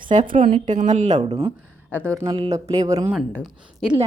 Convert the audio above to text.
Saffron ಇಟ್ಟಂಗೆ ನಲ್ಲ ಉಡು, ಅದು നല്ല flavour ಮಂಡು. ಇಲ್ಲ.